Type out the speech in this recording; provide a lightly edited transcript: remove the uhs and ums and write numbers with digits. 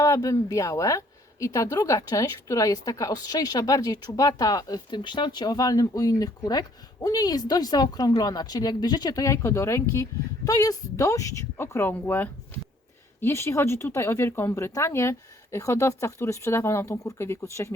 Wolałabym białe. I ta druga część, która jest taka ostrzejsza, bardziej czubata w tym kształcie owalnym u innych kurek, u niej jest dość zaokrąglona, czyli jak bierzecie to jajko do ręki, to jest dość okrągłe. Jeśli chodzi tutaj o Wielką Brytanię, hodowca, który sprzedawał nam tą kurkę w wieku 3